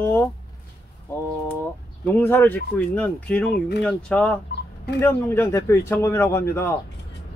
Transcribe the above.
농사를 짓고 있는 귀농 6년차 흥대업 농장 대표 이창범이라고 합니다.